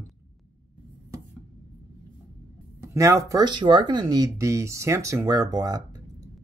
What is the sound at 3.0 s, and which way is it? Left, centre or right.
Speech, centre.